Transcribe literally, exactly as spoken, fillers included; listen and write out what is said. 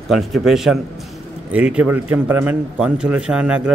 Constipation, irritable temperament, consolation.